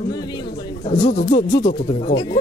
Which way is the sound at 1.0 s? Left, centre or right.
Left.